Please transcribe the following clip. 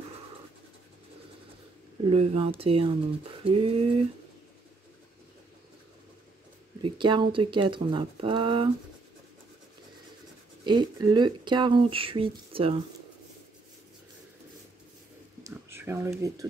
Le 21 non plus. Le 44, on n'a pas. Et le 48. Alors, je vais enlever toutes.